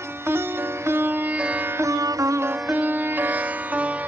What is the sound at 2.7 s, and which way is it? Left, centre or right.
Music, right.